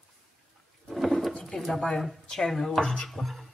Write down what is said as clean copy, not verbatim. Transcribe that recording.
Теперь добавим чайную ложечку.